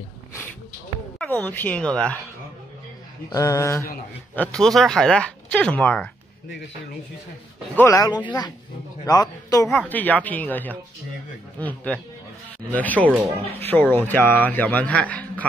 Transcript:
再给我们拼一个呗。土豆丝海带，这什么玩意儿？那个是龙须菜。你给我来个龙须菜，然后豆腐泡，这几样拼一个行。拼一个。嗯，对。我们的瘦肉啊，瘦肉加凉拌菜，看。